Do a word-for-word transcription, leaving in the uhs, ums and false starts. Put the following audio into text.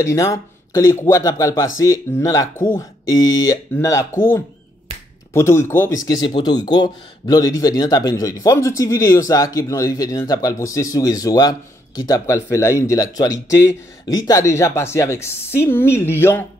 Ferdinand, que les coups t'a pral passer dans la cour et dans la cour Porto Rico, puisque c'est Porto Rico, Blondedy Ferdinand t'a enjoy. Faut me petite vidéo ça qui Blondedy Ferdinand t'a pral poster sur réseau qui t'a pral fait la une de l'actualité, li t'a déjà passé avec six millions.